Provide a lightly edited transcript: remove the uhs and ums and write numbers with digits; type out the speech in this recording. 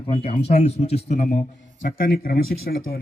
అంశాన్ని సూచిస్తున్నాము. చక్కని క్రమశిక్షణతో.